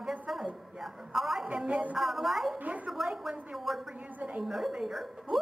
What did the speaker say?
Guess so. Yeah. All right, and Mr. Blake? Mr. Blake wins the award for using a motivator.